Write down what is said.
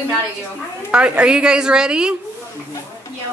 Mad at you. Are you guys ready? Yeah.